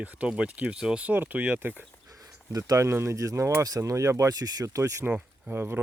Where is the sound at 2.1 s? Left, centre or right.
Right.